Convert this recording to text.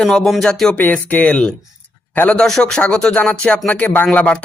নবম জাতীয় pay scale. Hello দর্শক, স্বাগত জানাচ্ছি আপনাকে বাংলা বার্তা।